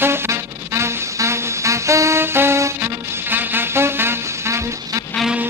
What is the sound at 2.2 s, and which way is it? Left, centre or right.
Music, right.